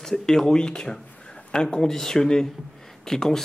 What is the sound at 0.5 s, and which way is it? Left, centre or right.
Speech, centre.